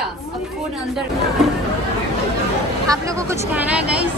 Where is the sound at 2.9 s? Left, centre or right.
Centre.